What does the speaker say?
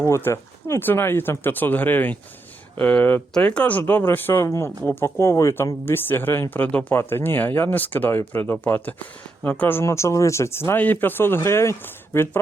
Бути. Ну, ціна її там 500 гривень. Та я кажу, добре, все, упаковую, там 200 гривень предоплати. Ні, я не скидаю предоплати. Ну, кажу, ну, чоловіче, ціна її 500 гривень, відправ.